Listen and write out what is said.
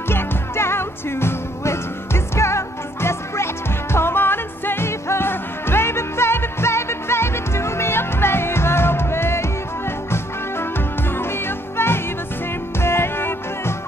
Get down to it. This girl is desperate. Come on and save her. Baby, baby, baby, baby, do me a favor, oh baby. Do me a favor, say maybe.